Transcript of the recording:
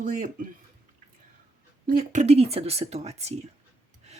Ну, як придивіться до ситуації.